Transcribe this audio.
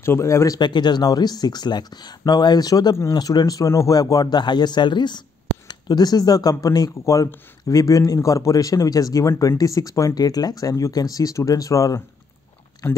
So average package has now reached 6 lakhs. Now I will show the students who have got the highest salaries. So this is the company called Vibun Incorporation, which has given 26.8 lakhs, and you can see students for